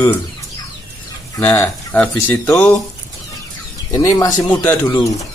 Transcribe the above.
Nah, habis itu ini masih muda dulu.